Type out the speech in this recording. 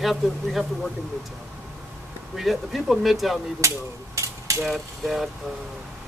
We have to work in Midtown. The people in Midtown need to know that.